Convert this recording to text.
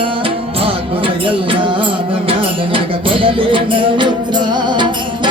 ಆಗುವ ಎಲ್ಲಾದ ಮ್ಯಾಲ ನಿನಗ ಕೊಡಲೇನ ಉತ್ತರ.